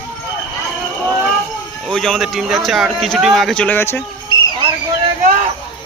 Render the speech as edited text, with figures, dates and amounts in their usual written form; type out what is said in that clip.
ওই যে আমাদের টিম যাচ্ছে, আর কিছু টিম আগে চলে গেছে।